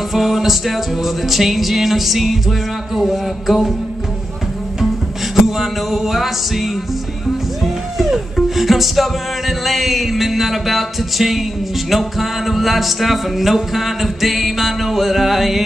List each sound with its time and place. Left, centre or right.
0.1 s music: centre
5.3 s music: centre